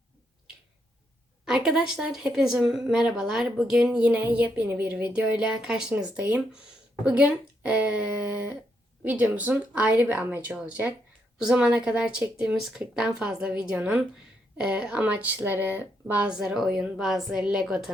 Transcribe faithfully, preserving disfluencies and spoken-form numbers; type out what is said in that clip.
Arkadaşlar, hepinize merhabalar. Bugün yine yepyeni bir video ile karşınızdayım. Bugün ee, videomuzun ayrı bir amacı olacak. Bu zamana kadar çektiğimiz kırktan fazla videonun e, amaçları, bazıları oyun, bazıları Lego.